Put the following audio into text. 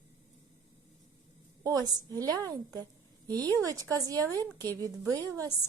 Ось, гляньте, гілочка з ялинки відбилася.